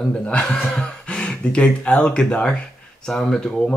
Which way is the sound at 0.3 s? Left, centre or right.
Centre.